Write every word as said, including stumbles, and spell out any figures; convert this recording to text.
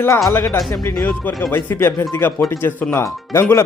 జిల్లా ఆళ్లగడ్డ అసెంబ్లీ నియోజకవర్గ వైసీపీ అభ్యర్థిగా పోటీ చేస్తున్న గంగుల.